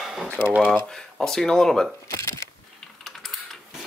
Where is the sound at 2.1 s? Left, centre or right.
Left.